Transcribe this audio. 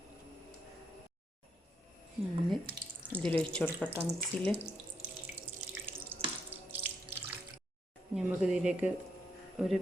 അങ്ങനെ ഇതിലൊഴിച്ച് കൊടുക്കട്ടോ മിക്സിയിൽ. നമുക്കിതിലേക്ക് ഒരു